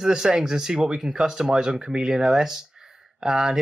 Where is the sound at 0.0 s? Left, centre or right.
Centre.